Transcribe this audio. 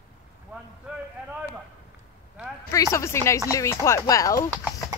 1, 2, and over. Bruce obviously knows Louis quite well.